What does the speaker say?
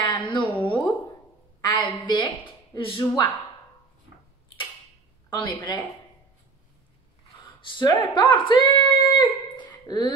Piano avec joie. On est prêt? C'est parti!